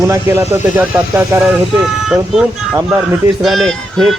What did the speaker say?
गुन्हा केला तर त्याच्यावर तात्काळ कारवाई होते, परंतु आमदार नितेश राणे हे